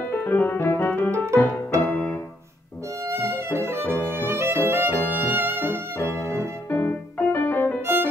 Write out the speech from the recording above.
(no speech)